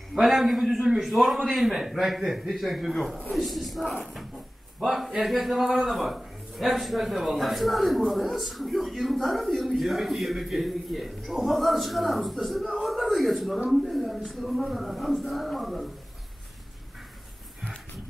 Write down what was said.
Kalem gibi düzülmüş. Doğru mu değil mi? Renkli. Hiç renksiz yok. İstisna. Bak erkek danalara da bak. Hepsi kalite vallahi. Hepsini alayım burada ya. Sıkıntı yok. 20 tane mi? 22 tane mi? 22 22. 22. Şu ufakları çıkar abi istersen. Ben onlar da geçsin. Önemli değil yani. İster onlar da tam ister var.